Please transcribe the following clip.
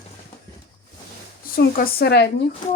Сумка середніх.